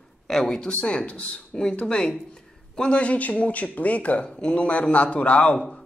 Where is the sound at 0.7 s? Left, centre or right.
Left.